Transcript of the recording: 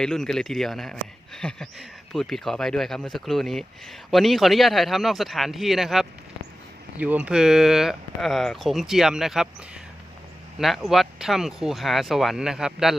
ยรุ่นกันเลยทีเดียวนะฮะ พูดผิดขออภัยด้วยครับเมื่อสักครู่นี้ วันนี้ขออนุญาตถ่ายทำนอกสถานที่นะครับ อยู่อำเภอ โขงเจียมนะครับณวัดถ้ำคูหาสวรรค์นะครับด้าน